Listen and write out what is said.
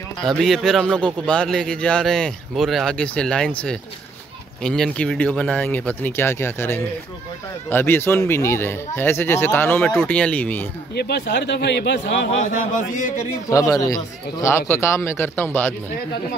अभी ये फिर हम लोगों को बाहर लेके जा रहे हैं, बोल रहे हैं आगे से लाइन से इंजन की वीडियो बनाएंगे, पता नहीं क्या क्या करेंगे। अभी ये सुन भी नहीं रहे, ऐसे जैसे कानों में टूटियाँ ली हुई हैं। ये बस हर दफ़ा ये बस, हाँ, हाँ, हाँ, बस ये करीब खबर है आपका काम मैं करता हूँ बाद में।